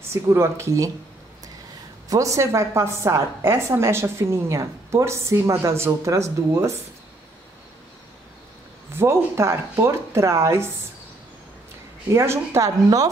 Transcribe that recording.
Segurou aqui. Você vai passar essa mecha fininha por cima das outras duas, voltar por trás e ajuntar